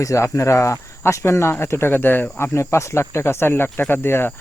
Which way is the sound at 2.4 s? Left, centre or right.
Left.